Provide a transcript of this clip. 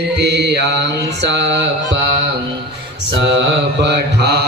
Cetiyaṃ sabbaṃ sabbaṭṭhāne